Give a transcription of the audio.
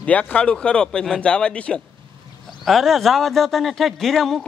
દેખાડું ખરો, પછી મને જવા દીશો ને? અરે જવા દો તને, ઠેઠ ઘીરે મૂક.